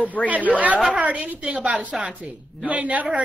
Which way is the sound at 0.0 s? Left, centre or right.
Left.